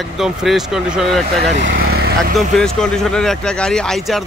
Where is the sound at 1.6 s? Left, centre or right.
Right.